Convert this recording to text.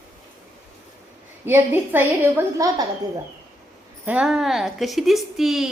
एक दिवसा व्हिडिओ बघितला होता का तिचा? हा, कशी दिसती.